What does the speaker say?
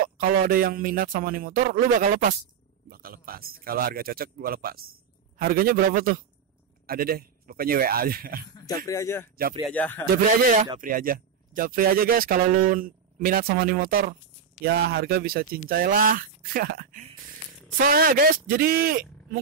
Kalau ada yang minat sama nih motor, lu bakal lepas? Bakal lepas. Kalau harga cocok gua lepas. Harganya berapa tuh? Ada deh, pokoknya WA aja. Japri aja. Japri aja. Japri aja ya. Japri aja. Japri aja guys, kalau lu minat sama nih motor, ya harga bisa cincai lah. So ya guys, jadi.